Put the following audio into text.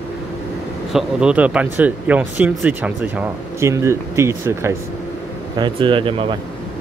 首都的班次用新自强自强号，今日第一次开始。感谢支持大家，拜拜。